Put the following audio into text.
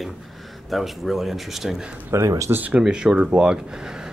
That was really interesting. But anyways, this is going to be a shorter vlog.